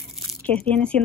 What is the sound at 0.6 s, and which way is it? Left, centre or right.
Speech, centre.